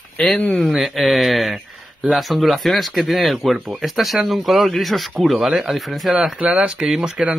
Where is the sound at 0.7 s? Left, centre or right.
Centre.